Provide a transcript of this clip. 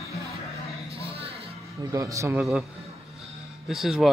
We got some of the, this is what